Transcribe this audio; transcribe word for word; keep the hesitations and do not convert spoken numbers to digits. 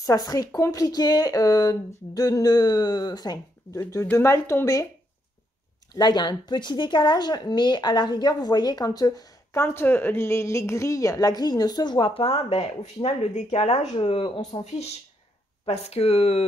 Ça serait compliqué euh, de ne, enfin, de, de, de mal tomber. Là, il y a un petit décalage, mais à la rigueur, vous voyez, quand, quand les, les grilles, la grille ne se voit pas, ben, au final, le décalage, on s'en fiche. Parce que